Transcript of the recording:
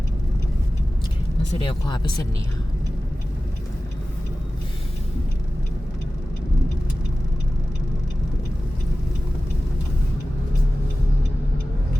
มันสิเลี้ยวขวาไปเส้นนี้ค่ะ